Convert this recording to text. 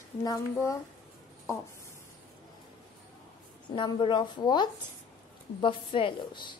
Number of what? Buffaloes.